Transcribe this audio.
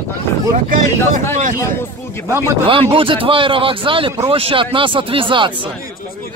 Какая информация? Вам будет в аэровокзале проще от нас отвязаться.